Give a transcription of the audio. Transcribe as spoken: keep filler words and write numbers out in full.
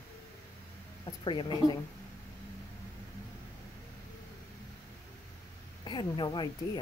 That's pretty amazing. I had no idea.